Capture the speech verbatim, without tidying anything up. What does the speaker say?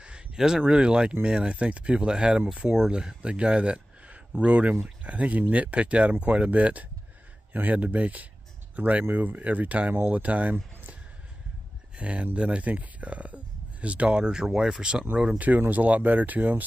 He doesn't really like men. I think the people that had him before, the, the guy that rode him, I think he nitpicked at him quite a bit. You know, he had to make the right move every time, all the time. And then I think uh, his daughters or wife or something rode him too and was a lot better to him.